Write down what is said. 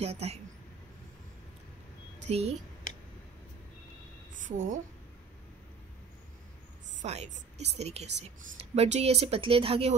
जाता है। 3 4 5 इस तरीके से। बट जो ये ऐसे पतले धागे